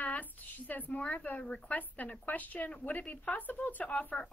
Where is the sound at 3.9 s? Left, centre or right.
Left.